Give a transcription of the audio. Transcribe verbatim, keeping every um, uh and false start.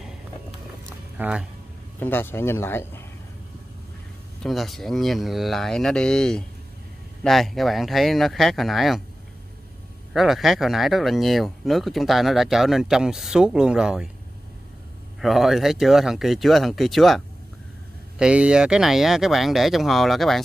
Rồi, chúng ta sẽ nhìn lại. Chúng ta sẽ nhìn lại nó đi. Đây, các bạn thấy nó khác hồi nãy không? Rất là khác hồi nãy rất là nhiều. Nước của chúng ta nó đã trở nên trong suốt luôn rồi. Rồi, thấy chưa? Thần kỳ chưa? Thần kỳ chưa? Thì cái này á, các bạn để trong hồ là các bạn.